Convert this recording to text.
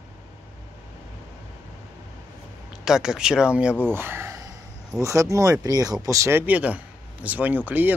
Так как вчера у меня был выходной, приехал после обеда, звоню клиенту.